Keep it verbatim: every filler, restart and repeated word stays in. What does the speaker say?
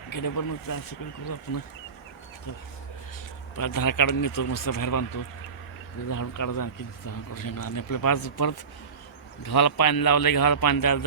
गेल्याबरोबर सगळं करू आपण. चला. परत धार काढून घेतो, मस्त बाहेर बांधतो, झाडून काढायचं आणखी झाडून काढून. आणि आपल्या पाच परत गव्हाला पाणी लावलंय, गव्हाला पाणी द्यायला.